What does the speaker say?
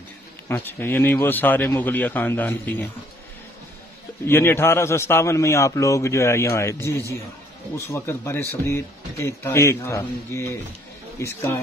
अच्छा, यानी वो सारे मुगलिया खानदान की हैं। यानी 1857 में आप लोग जो है यहाँ आए थे। जी जी हाँ, उस वक्त बर्रे सगीर एक था। एक था। ये इसका।